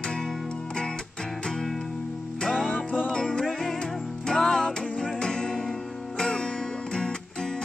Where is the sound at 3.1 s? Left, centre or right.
Left.